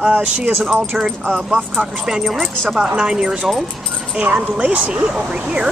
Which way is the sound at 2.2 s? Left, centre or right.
Centre.